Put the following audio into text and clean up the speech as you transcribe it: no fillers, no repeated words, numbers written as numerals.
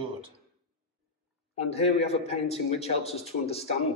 And here we have a painting which helps us to understand.